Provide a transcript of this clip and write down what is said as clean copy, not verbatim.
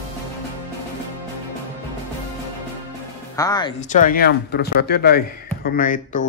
Hi, chào anh em, tôi là Xoáy Tuyết đây. Hôm nay tôi